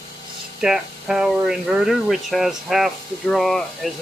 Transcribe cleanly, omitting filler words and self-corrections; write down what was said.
StatPower inverter, which has half the draw as